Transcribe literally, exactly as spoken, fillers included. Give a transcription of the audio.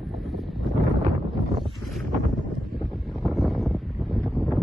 (no speech)